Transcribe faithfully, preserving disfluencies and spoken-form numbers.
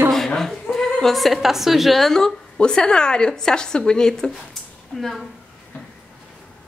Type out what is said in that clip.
Você tá sujando o cenário. Você acha isso bonito? Não.